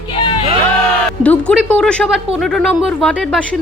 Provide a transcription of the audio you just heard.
ধূপগুড়ি পৌরসভার 15 নম্বর ওয়ার্ডের বাসিন্দা।